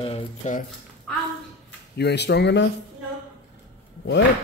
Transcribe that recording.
Okay. You ain't strong enough? No. What?